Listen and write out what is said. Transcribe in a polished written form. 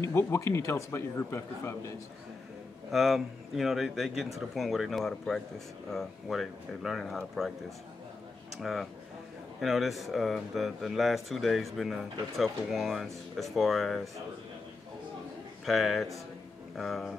What can you tell us about your group after 5 days? You know, they getting to the point where they know how to practice, where they learning how to practice. You know, this the last 2 days been the tougher ones as far as pads.